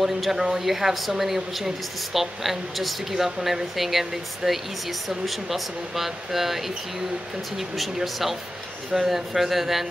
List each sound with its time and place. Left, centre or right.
0.0 s speech: centre